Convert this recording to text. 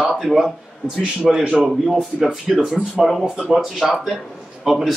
Scharte waren. Inzwischen war ich ja schon, wie oft, ich glaube 4 oder 5 Mal oben auf der Protzelscharte. Hat mir das